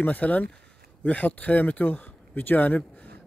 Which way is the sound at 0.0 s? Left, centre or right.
Left.